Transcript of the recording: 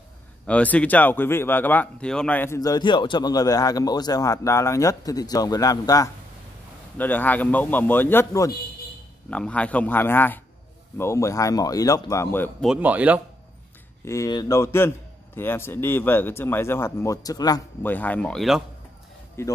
Xin kính chào quý vị và các bạn. Thì hôm nay em xin giới thiệu cho mọi người về hai cái mẫu gieo hạt đa năng nhất trên thị trường Việt Nam chúng ta. Đây là hai cái mẫu mà mới nhất luôn năm 2022, mẫu 12 mỏ inox và 14 mỏ inox. Thì đầu tiên thì em sẽ đi về cái chiếc máy gieo hạt một chức năng 12 mỏ inox. Thì